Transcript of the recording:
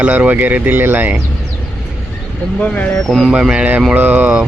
Colour वगैरे दिलेला आहे. कुंभमेळ्यात. कुंभमेळ्यामुळं.